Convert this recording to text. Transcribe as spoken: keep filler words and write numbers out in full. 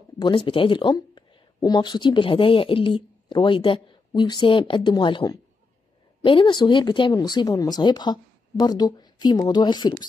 بمناسبة عيد الأم، ومبسوطين بالهدايا اللي رويدة ووسام قدموها لهم. بينما سهير بتعمل مصيبة من مصايبها برضه في موضوع الفلوس.